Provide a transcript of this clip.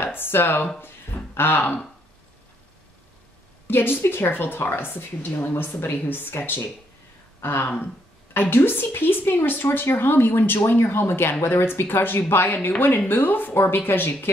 So, yeah, just be careful, Taurus, if you're dealing with somebody who's sketchy. I do see peace being restored to your home, you enjoying your home again, whether it's because you buy a new one and move or because you kick